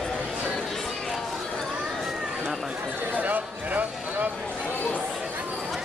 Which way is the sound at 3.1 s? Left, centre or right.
Right.